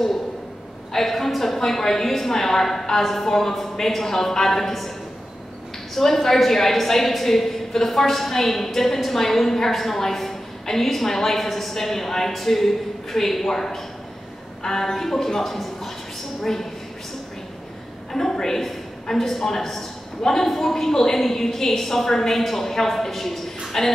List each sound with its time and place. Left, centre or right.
0.9 s a woman's voice: centre
5.9 s a woman's voice: centre
18.1 s a woman's voice: centre